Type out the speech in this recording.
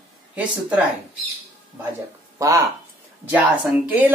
हे सूत्र आहे भाजक. पहा, ज्या संख्येला.